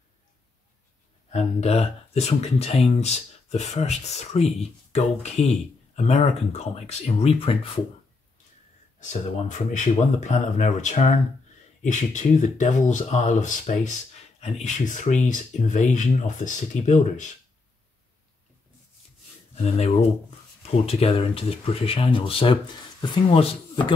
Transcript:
And this one contains the first three Gold Key American comics in reprint form. So the one from issue 1, The Planet of No Return, issue 2, The Devil's Isle of Space, and issue 3's Invasion of the City Builders. And then they were all pulled together into this British annual. So the thing was, the